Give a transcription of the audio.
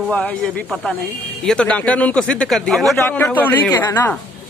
हुआ है ये भी पता नहीं। ये तो डॉक्टर ने उनको सिद्ध कर दिया। वो डॉक्टर तो उन्हीं के हैं ना।